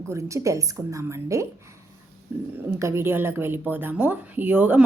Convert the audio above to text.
గురించి తెలుసుకుందామండి. ఇంకా వీడియోలోకి వెళ్ళిపోదాము. యోగ.